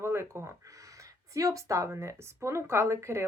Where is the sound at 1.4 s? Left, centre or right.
Right.